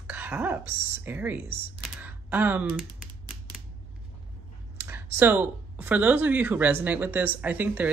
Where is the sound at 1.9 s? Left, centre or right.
Centre.